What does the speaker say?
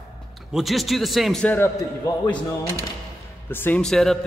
We'll just do the same setup that you've always known, the same setup.